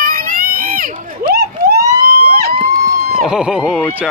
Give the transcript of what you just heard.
Oh,